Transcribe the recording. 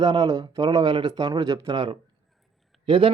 విధానాలు త్వరలో వెల్లడిస్తామని కూడా చెప్తున్నారు. ఏదైనా.